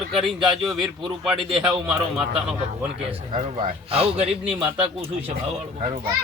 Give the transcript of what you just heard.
કરીને જાજો, વીર પૂરું પાડી દે આવું મારો માતાનો ભગવાન કહે છે. ખરું ભાઈ. આવું ગરીબની માતા કુશું છે ભાવાળું. ખરું ભાઈ.